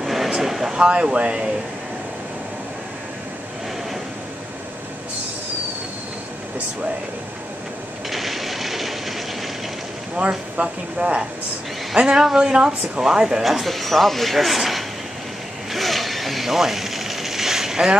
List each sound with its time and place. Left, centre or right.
0.0 s a sound: centre
0.8 s speech: centre
8.1 s a sound: centre
10.2 s speech: right
11.9 s speech: centre
13.4 s speech: centre
15.7 s zipper: centre